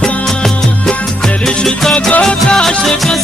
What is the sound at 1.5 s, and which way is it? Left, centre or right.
Music, centre.